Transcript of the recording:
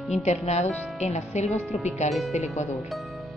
Internados en las selvas tropicales del Ecuador.